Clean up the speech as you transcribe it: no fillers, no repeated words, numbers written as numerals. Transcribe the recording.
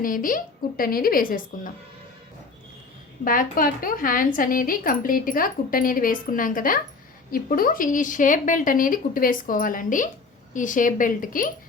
అనేది కుట్టు అనేది వేసేసుకుందాం. Back part hands అనేది కంప్లీట్గా కుట్టు అనేది వేసుకున్నాం కదా. ఇప్పుడు ఈ షేప్ బెల్ట్ అనేది కుట్టు వేసుకోవాలండి. ఈ షేప్ బెల్ట్కి.